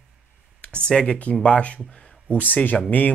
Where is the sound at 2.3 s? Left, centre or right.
Left.